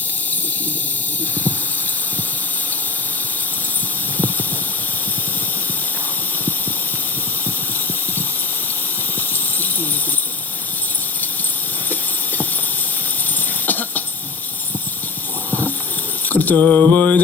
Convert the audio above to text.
കർത്താവായ.